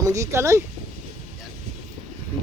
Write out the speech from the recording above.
Magikan oy.